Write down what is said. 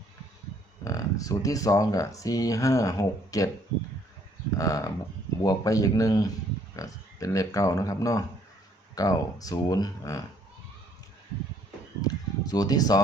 สูตรที่ 2ก็4 5 6 7บวกไปอีก1ก็เป็นเลข9นะครับเนาะ9 0สูตรที่